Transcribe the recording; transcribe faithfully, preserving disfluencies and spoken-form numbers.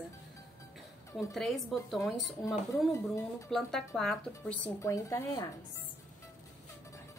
Com três botões, uma Bruno Bruno, planta quatro, por cinquenta reais.